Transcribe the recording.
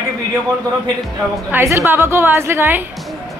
Video call करो फिर। आइजल बाबा को आवाज लगाएं।